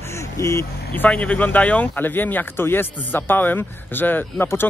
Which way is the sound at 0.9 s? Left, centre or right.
Left.